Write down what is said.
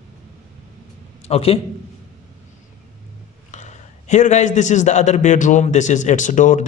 Okay, here guys, this is the other bedroom. This is its door.